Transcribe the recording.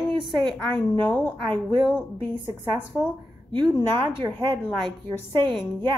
You say, I know I will be successful, you nod your head like you're saying yes.